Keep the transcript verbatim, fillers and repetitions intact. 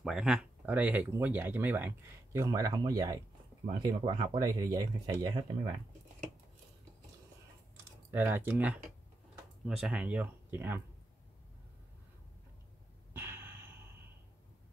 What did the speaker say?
Bạn ha. Ở đây thì cũng có dạy cho mấy bạn chứ không phải là không có dạy. Bạn khi mà các bạn học ở đây thì dạy, thầy dạy hết cho mấy bạn. Đây là chân nha, chúng ta sẽ hàng vô chân âm.